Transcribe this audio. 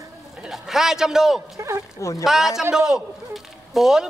200 đô, 300 đô, 4.